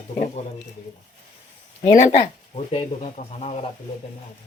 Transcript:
ಏನಂತ? ಹೋಗ್ತಾ ದುಕಾನ್ ಸಣ್ಣ ಆಗಲ್ಲ ಪಿಲ್ಲೋ.